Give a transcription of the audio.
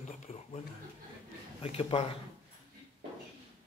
Pero bueno, hay que pagar.